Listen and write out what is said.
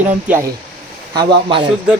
विनंती आहे. हा बा महाराज. शुद्ध.